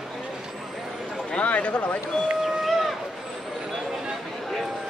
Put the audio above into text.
হ্যাঁ, এটা খোলা ভাই।